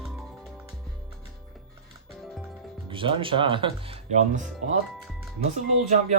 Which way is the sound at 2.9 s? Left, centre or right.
Centre.